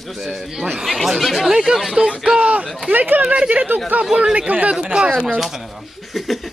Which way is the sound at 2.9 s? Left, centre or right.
Right.